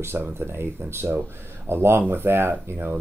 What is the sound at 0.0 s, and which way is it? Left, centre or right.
Speech, right.